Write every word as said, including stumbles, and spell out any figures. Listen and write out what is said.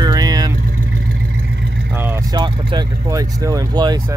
Rear end, uh, shock protector plate still in place.